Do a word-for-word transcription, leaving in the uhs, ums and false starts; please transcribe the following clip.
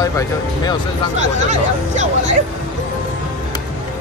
一百就没有肾上过就走。叫我来。